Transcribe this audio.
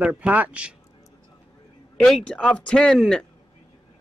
Patch. 8 of 10.